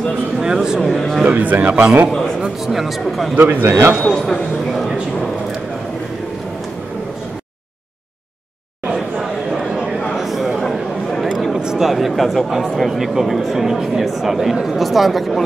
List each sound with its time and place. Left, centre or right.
0.4 s speech: centre
0.9 s speech: centre
1.2 s a man's voice: right
2.4 s speech: centre
3.3 s a man's voice: right
4.1 s a sound: centre
10.1 s a sound: centre
11.5 s a sound: centre
12.7 s speech: centre